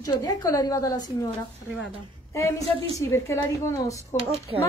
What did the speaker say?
Giorni. Eccola arrivata la signora. Arrivata. Mi sa di sì, perché la riconosco. Ok.